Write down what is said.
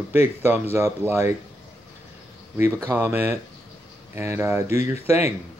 A big thumbs up, like, leave a comment, and do your thing.